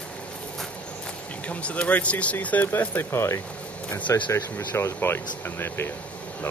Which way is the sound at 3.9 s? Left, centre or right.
Left.